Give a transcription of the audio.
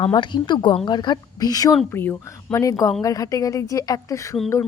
আমার কিন্তু গঙ্গার ঘাট ভীষণ প্রিয়। মানে গঙ্গার ঘাটে গেলে যে একটা সুন্দর।